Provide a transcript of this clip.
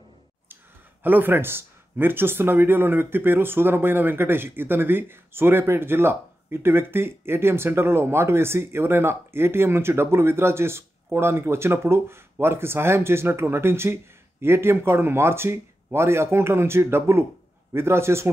Hello friends, మీరు చూస్తున్న వీడియోలోని వ్యక్తి పేరు సూదనబోయిన వెంకటేష్. ఇతనిది సూర్యాపేట జిల్లా. ఇట్టి వ్యక్తి ఏటీఎం సెంటర్లలో మాటు వేసి ఎవరైనా ఏటీఎం నుంచి డబ్బులు విత్డ్రా చేసుకోవడానికి వచ్చినప్పుడు వారికి సహాయం చేసినట్లు నటించి ఏటీఎం కార్డును మార్చి వారి అకౌంట్ల నుంచి డబ్బులు విత్డ్రా చేసుకుంటూ.